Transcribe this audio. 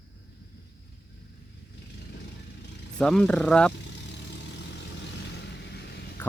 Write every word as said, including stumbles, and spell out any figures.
สำหรับ